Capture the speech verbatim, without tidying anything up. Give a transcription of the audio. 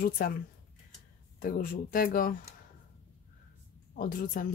Rzucam tego żółtego, odrzucam.